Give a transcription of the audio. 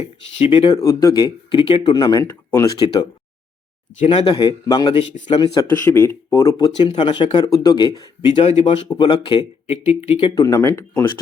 শিবিরের উদ্যোগে cricket tournament অনুষ্ঠিত। ঝিনাইদহে বাংলাদেশ ইসলামী ছাত্র শিবির পৌর পশ্চিম থানা শাখার উদ্যোগে বিজয় দিবস উপলক্ষে একটি ক্রিকেট টুর্নামেন্ট অনুষ্ঠিত।